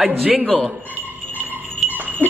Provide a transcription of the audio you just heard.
I jingle.